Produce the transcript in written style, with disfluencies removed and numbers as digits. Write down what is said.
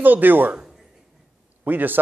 Evildoer. We just